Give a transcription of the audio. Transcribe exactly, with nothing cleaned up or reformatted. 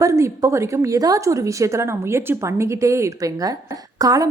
இருந்து இப்போ வரைக்கும் ஏதாச்சும் ஒரு விஷயத்தில் நான் முயற்சி பண்ணிக்கிட்டே இருப்பேங்க. காலம்.